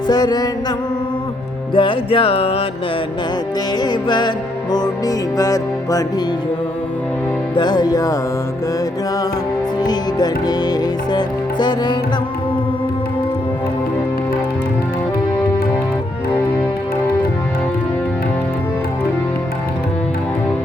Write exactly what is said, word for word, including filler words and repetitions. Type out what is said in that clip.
சரணம் கஜானன தேவர் முனிவர் பணியோ தயாகரா ஸ்ரீ கணேச சரணம்.